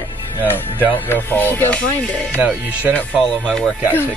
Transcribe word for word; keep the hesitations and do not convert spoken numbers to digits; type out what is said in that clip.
No, don't go follow that. Go find it. No, you shouldn't follow my workout.